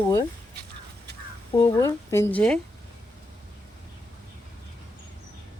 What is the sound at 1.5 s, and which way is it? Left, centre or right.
A woman's voice, centre.